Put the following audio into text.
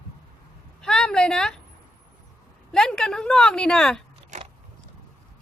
ห้ามเลยนะ เล่นกันข้างนอกนี่นะ